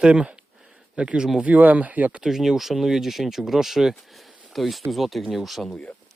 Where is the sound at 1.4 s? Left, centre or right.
Right.